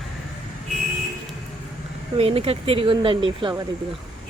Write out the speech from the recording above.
వెనుకకు తిరిగి ఉందండి ఫ్లవర్. ఇదిగో.